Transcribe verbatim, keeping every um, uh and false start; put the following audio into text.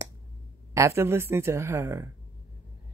After listening to her,